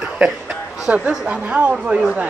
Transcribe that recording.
So this, and how old were you then?